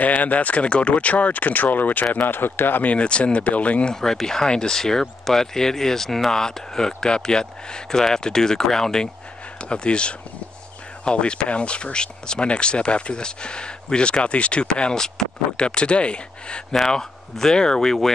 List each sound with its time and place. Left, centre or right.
0.0 s speech: left
2.9 s speech: left
3.9 s speech: centre
16.7 s speech: centre